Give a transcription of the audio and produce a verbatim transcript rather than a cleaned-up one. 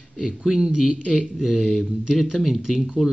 E quindi è eh, direttamente in